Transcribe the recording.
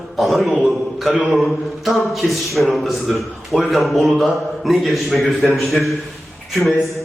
Ana yolun, karayolunun tam kesişme noktasıdır. O yüzden Bolu'da ne gelişme göstermiştir? Kümes.